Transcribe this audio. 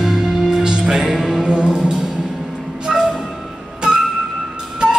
Spengo.